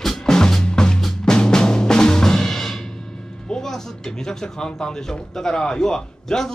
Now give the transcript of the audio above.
4バースってめちゃくちゃ簡単でしょ。だから要はジャズ。